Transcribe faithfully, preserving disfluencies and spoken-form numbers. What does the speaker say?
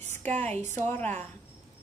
Sky, Sora.